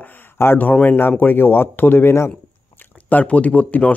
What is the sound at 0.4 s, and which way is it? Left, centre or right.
Speech, left.